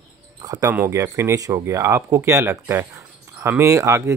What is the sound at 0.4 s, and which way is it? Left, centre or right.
Cricket, right.